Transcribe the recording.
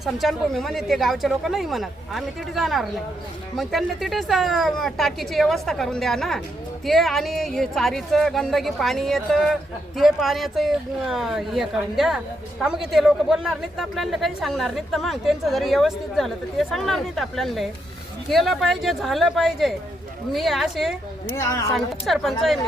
स्मशानभूमीमध्ये ते गावचे लोक नाही म्हणत, आम्ही तिथे जाणार नाही. मग त्यांना तिथेच टाकीची व्यवस्था करून द्या ना ते. आणि हे चारीचं गंदगी पाणी येतं, ते पाण्याचं हे करून द्या. का मग ते लोक बोलणार नाहीत ना आपल्याला, काही सांगणार नाहीत ना. मग त्यांचं जरी व्यवस्थित झालं तर ते सांगणार नाहीत आपल्याला. केलं पाहिजे, झालं पाहिजे. मी असे सांगतो, सरपंच आहे मी.